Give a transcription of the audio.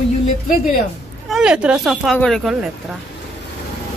यो लेत्रै दियो। লেতেৰা চাফা কৰি লেতেৰা।